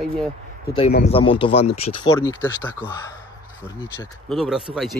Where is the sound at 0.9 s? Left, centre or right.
Left.